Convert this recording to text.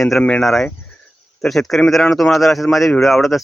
यंत्र मिळणार आहे. तर शेतकरी मित्रांनो, तुम्हाला जर असेच माझे व्हिडिओ आवडत असतील.